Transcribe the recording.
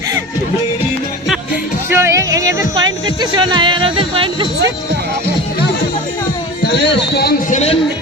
এদের পয়েন্ট করছে সোনা, আর ওদের পয়েন্ট করছে। তাহলে স্ট্রং 7।